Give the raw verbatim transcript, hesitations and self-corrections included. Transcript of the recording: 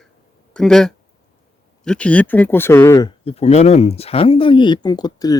근데 이렇게 이쁜 꽃을 보면은 상당히 이쁜 꽃들이.